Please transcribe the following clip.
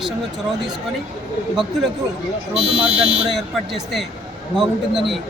విషయంలో చొరవ తీసుకొని భక్తులకు రోడ్డు మార్గాన్ని కూడా ఏర్పాటు చేస్తే బాగుంటుందని.